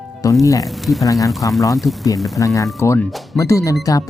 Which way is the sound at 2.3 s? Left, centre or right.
Left.